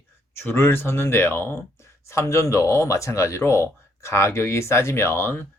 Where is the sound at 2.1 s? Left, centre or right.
Left.